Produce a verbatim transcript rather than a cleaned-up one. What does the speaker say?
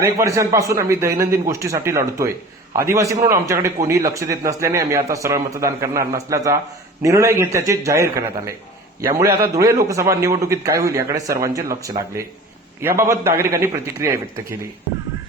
अनेक वर्षांपासून आम्ही दैनंदिन गोष्टीसाठी लढतोय. आदिवासी म्हणून आमच्याकडे कोणीही लक्ष देत नसल्याने आम्ही आता सरळ मतदान करणार नसल्याचा निर्णय घेतल्याचे जाहीर करण्यात आले. यामुळे आता धुळे लोकसभा निवडणुकीत काय होईल याकडे सर्वांचे लक्ष लागले. याबाबत नागरिकांनी प्रतिक्रिया व्यक्त केली.